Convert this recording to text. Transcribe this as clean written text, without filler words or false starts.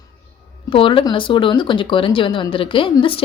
இப்போ ஓரளவுக்கு நல்லா சூடு வந்து கொஞ்சம் குறைஞ்சி வந்து வந்திருக்கு. இந்த.